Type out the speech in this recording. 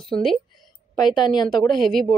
వస్తుంది. పైథానీ అంతా కూడా హెవీ.